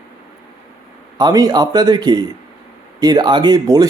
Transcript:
আমি আপনাদেরকে এর আগে বলে